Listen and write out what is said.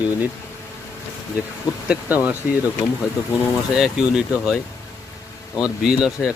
Unit, যে প্রত্যেকটা মাসেই এরকম, হয়তো কোনো মাসে 1 ইউনিটও হয়। আমার বিল আসে।